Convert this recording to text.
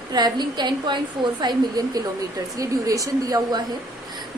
Travelling 10.45 million kilometres, ये duration दिया हुआ है।